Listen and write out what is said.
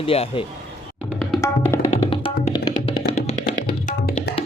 आहे.